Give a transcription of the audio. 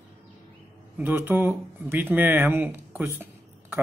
दोस्तों, बीच में हम कुछ।